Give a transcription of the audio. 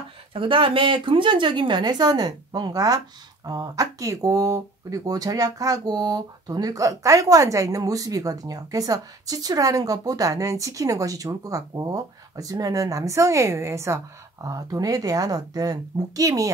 자, 그 다음에 금전적인 면에서는 뭔가 아끼고 그리고 절약하고 돈을 깔고 앉아 있는 모습이거든요. 그래서 지출하는 것보다는 지키는 것이 좋을 것 같고, 어쩌면은 남성에 의해서 돈에 대한 어떤 묶임이